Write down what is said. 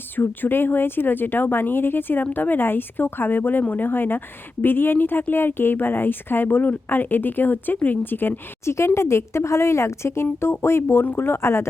ঝুরঝুরে হয়েছিল, যেটাও বানিয়ে রেখেছিলাম। তবে রাইস কেউ খাবে বলে মনে হয় না, বিরিয়ানি থাকলে আর কেই বা রাইস খায় বলুন। আর এদিকে হচ্ছে গ্রিন চিকেন। চিকেনটা দেখতে ভালোই লাগছে, কিন্তু ওই বোনগুলো আলাদা।